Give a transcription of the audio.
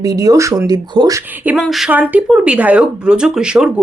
BDO Sandeep Ghosh এবং শান্তিপুর বিধায়ক ব্রজকিশোর।